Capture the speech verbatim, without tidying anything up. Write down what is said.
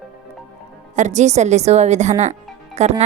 ಅರ್ಜಿ ಸಲ್ಲಿಸುವ ವಿಧಾನ. ಕರ್ನಾಟಕ.